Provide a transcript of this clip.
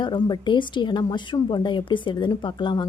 ரொம்ப டேஸ்டியான மஷ்ரூம் போண்டா எப்படி செய்யறதுன்னு பார்க்கலாம் வாங்க.